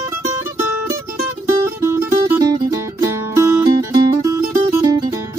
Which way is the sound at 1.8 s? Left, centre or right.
Centre.